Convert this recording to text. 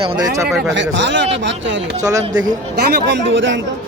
আমাদের এই চাপাই ভাইদের কাছে। ভালো একটা বাচ্চা হলে। চলেন দেখি। দামে কম দেবো, দেখেন তো।